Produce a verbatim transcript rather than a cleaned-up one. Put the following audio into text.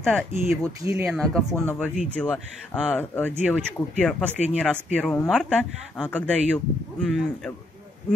И вот Елена Агафонова видела а, девочку пер, последний раз первого марта, а, когда ее